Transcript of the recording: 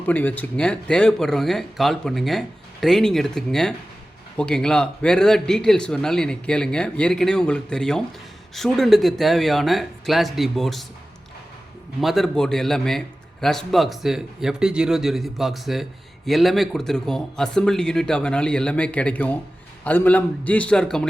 பண்ணி வச்சுக்கோங்க. தேவைப்படுறவங்க கால் பண்ணுங்கள், ட்ரைனிங் எடுத்துக்கோங்க. ஓகேங்களா? வேறு ஏதாவது டீட்டெயில்ஸ் வேணாலும் எனக்கு கேளுங்க. ஏற்கனவே உங்களுக்கு தெரியும், ஸ்டூடெண்ட்டுக்கு தேவையான class D boards, mother board எல்லாமே, rush box, FT00 box எல்லாமே கொடுத்துருக்கோம். அசம்பிள் யூனிட்டாக வேணாலும் எல்லாமே கிடைக்கும். அதுவும் இல்லாமல் G star company.